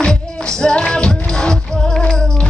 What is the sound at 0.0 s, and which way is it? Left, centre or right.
Music, centre.